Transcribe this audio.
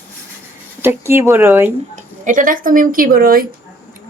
এটা কি বড়ই? এটা দেখ তো মিম, কি বড়ই।